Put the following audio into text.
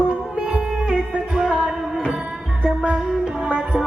งมีสักวัน จะมันมาจ